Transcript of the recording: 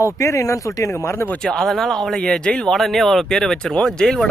அவ பேர் என்னன்னு சொல்லிட்டு எனக்கு மறந்து போச்சு. அதனால அவளை ஜெயில் வார்டனே அவ பேரை வச்சிருவோம். ஜெயில்.